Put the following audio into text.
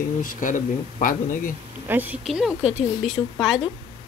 Tem uns caras bem upados, né, Gui? Acho que não, que eu tenho um bicho upado.